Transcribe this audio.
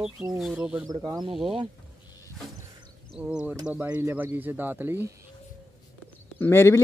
पूरो गड़बड़ काम होगो। और बाबाई ले बागी से दांतली मेरी भी।